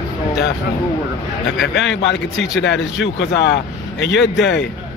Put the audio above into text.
So Definitely. That's what we're working on. If anybody could teach you that, it's you, because in your day,